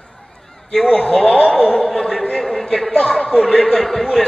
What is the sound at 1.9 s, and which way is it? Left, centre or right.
A man's voice, centre.